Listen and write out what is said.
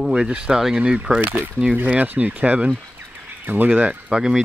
We're just starting a new project, new house, new cabin. And look at that, Bugamy